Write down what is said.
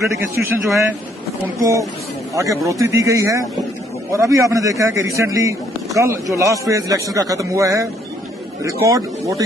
Institution जो है उनको आगे बढ़ोतरी दी गई है। और अभी आपने देखा है कि रिसेंटली कल जो last phase election का खत्म हुआ है, रिकॉर्ड वोटिंग।